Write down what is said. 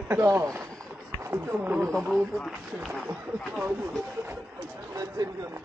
Da.